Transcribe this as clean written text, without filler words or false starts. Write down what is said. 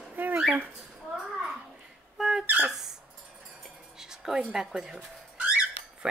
There we go. Why? Well, 'cause she's going back with her.